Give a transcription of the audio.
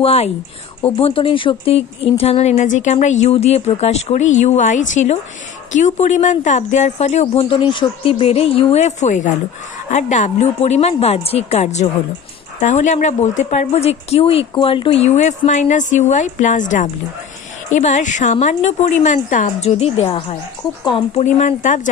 UI, অভ্যন্তরীণ শক্তি, internal এনার্জিকে আমরা you দিয়ে প্রকাশ করি, ইউআই ছিল। কিউ পরিমাণ তাপ দেওয়ার ফলে অভ্যন্তরীণ শক্তি বেড়ে ইউএফ হয়ে গেল আর ডাব্লিউ পরিমাণ বাহ্যিক কার্য হলো। তাহলে আমরা বলতে পারবো যে Q equal to UF minus UI plus W। এবার সামান্য পরিমাণ তাপ যদি দেওয়া হয়, খুব কম পরিমাণ তাপ।